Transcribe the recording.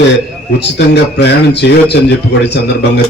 ఉచితంగా ప్రయాణం చేయొచ్చు అని చెప్పి కూడా ఈ సందర్భంగా.